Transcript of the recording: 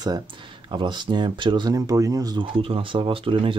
A vlastně přirozeným prouděním vzduchu to nasává studený.